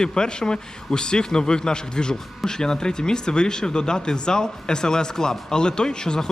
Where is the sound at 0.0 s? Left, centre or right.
Left.